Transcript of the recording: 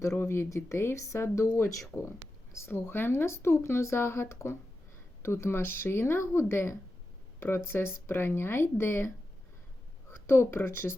Здоров'я дітей в садочку. Слухаємо наступну загадку. Тут машина гуде, процес прання йде. Хто про чистоту?